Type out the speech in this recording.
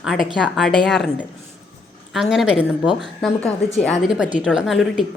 അടയാറുണ്ട്. അങ്ങനെ വരുമ്പോൾ നമുക്കത് അതിന് പറ്റിയിട്ടുള്ള നല്ലൊരു ടിപ്പ്.